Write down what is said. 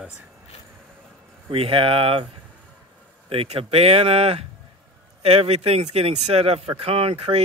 We have the cabana. Everything's getting set up for concrete.